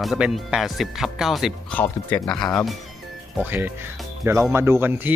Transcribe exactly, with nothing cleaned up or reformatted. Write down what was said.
จะเป็น แปดสิบทับเก้าสิบ ขอบ สิบเจ็ด นะครับ โอเค เดี๋ยวเรามาดูกันที่